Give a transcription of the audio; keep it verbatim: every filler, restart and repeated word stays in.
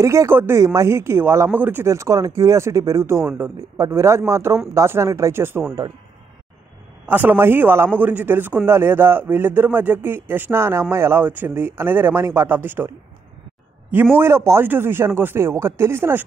పెరిగే కొద్దీ మహీకి వాళ్ళ అమ్మ గురించి తెలుసుకోవాలని క్యూరియాసిటీ పెరుగుతూ ఉంటుంది. బట్ విరాజ్ మాత్రం దాచడానికి ట్రై చేస్తూ ఉంటాడు. అసలు మహి వాళ్ళ అమ్మ గురించి తెలుసుకుందా లేదా, వీళ్ళిద్దరి మధ్యకి యష్నా అనే అమ్మాయి ఎలా వచ్చింది అనేది remaining part of the story. ఈ మూవీలో పాజిటివ్స్ విషయానికి వస్తే ఒక తెలిసిన